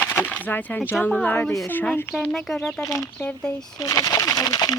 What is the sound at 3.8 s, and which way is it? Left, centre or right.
Speech, left.